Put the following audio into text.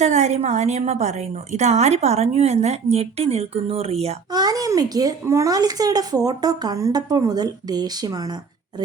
കാര്യം ആനിയമ്മ പറയുന്നു. ഇതാര് പറഞ്ഞു എന്ന് ഞെട്ടി നിൽക്കുന്നു റിയ. ആനിയമ്മയ്ക്ക് മൊണാലിസയുടെ ഫോട്ടോ കണ്ടപ്പോൾ മുതൽ ദേഷ്യമാണ്.